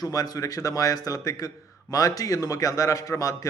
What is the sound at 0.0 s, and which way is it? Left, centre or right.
A man's voice, left.